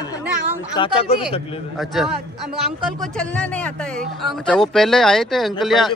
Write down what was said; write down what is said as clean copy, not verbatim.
चाचा को भी तकलीफ है। अच्छा। हाँ, अंकल को चलना नहीं आता है। अच्छा, वो पहले आए थे अंकल या?